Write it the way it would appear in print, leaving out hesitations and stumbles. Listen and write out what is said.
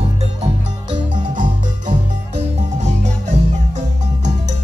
(no speech)